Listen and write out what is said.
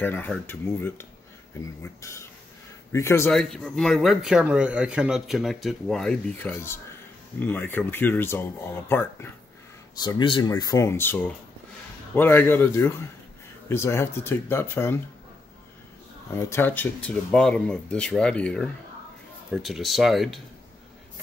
Kind of hard to move it, and with because my web camera, I cannot connect it. Why? Because my computer's all apart. So I'm using my phone. So what I gotta do is I have to take that fan and attach it to the bottom of this radiator, or to the side.